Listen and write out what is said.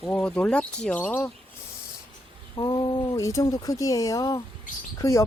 오, 놀랍지요? 오, 이 정도 크기예요. 그 옆.